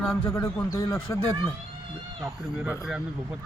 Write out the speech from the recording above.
आमच्याकडे कोणतंही लक्ष देत नाही. रात्री बेरात्री आम्ही झोपत.